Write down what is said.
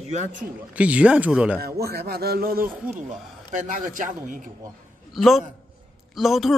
医院住着。给医院住着了。哎，我害怕他老头糊涂了，别拿个假东西给我。老头。